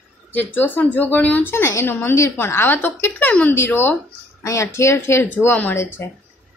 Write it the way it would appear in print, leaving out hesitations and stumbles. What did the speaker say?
જે ચોસઠ જોગણીઓ છે ને એનું મંદિર પણ, આવા તો કેટલાય મંદિરો અહીંયા ઠેર ઠેર જોવા મળે છે.